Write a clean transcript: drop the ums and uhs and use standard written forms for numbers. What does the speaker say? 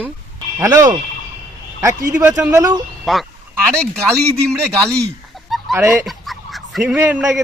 Hello, হ্যাঁ, কি দিবা চান দালু? আরে গালি দিম রে, গালি। আরে সিমেন্ট নাকি?